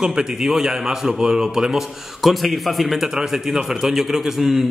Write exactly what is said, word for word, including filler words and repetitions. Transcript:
Competitivo y además lo, lo podemos conseguir fácilmente a través de Tienda Ofertón. Yo creo que es un